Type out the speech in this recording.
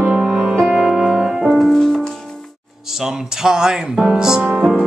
Sometimes.